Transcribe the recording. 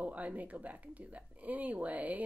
I may go back and do that. Anyway,